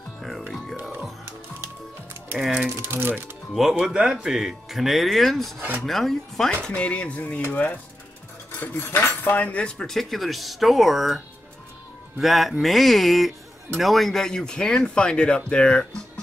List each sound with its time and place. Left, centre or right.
2.3 s speech: centre
2.7 s speech: right
3.8 s speech: centre
6.7 s speech: centre
8.7 s speech: left; by 11.1 s centre
12.2 s speech: centre